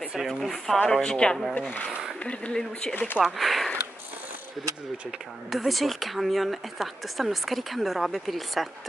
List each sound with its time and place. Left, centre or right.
0.3 s speech: centre
0.8 s a woman's voice: centre
2.9 s speech: left
3.3 s speech: centre
5.5 s speech: centre